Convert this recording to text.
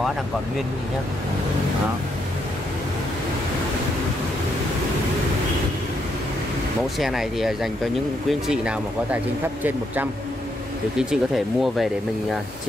Đang còn nguyên quý vị nhé. Đó. Mẫu xe này thì dành cho những quý anh chị nào mà có tài chính thấp trên 100 thì quý anh chị có thể mua về để mình.